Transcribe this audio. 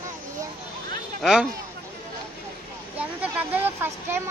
ఎంత పెద్దగా first time.